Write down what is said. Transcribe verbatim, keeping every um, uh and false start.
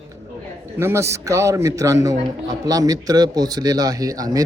नमस्कार मित्रांनो, आपला मित्र पोचलेला आहे. अमेरिका.